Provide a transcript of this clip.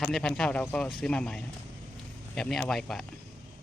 ทำในพันธุ์ข้าวเราก็ซื้อมาใหม่นะ แบบนี้เอาไวกว่า